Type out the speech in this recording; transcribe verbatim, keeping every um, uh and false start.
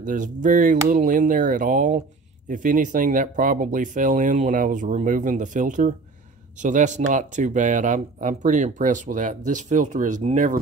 There's very little in there at all. If anything, that probably fell in when I was removing the filter. So that's not too bad. I'm, I'm pretty impressed with that. This filter has never